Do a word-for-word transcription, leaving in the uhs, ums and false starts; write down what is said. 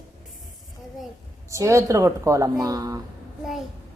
Seven. చేతులు కొట్టుకోవాలమ్మా. Nine.